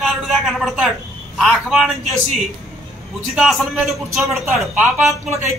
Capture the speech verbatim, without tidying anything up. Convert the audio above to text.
కనబడతాడు. ఆహ్వానం చేసి ఉచితాసనం మీద కూర్చోబెడతాడు. పాపాత్ములకైతే.